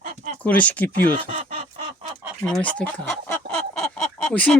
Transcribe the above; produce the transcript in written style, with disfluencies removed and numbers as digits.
Курочки п'ють. Ось така. Усім.